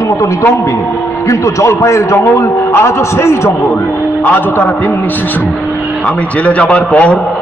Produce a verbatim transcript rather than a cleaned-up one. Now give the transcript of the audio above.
মতো নিতম্বে, কিন্তু জলপাইয়ের জঙ্গল আজও সেই জঙ্গল, আজও তারা তেমনি শিশু। আমি জেলে যাবার পর।